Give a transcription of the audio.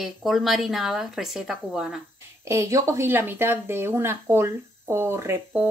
Col marinada, receta cubana. Yo cogí la mitad de una col o repollo.